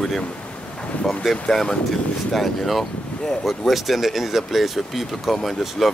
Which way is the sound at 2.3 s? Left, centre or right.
Centre.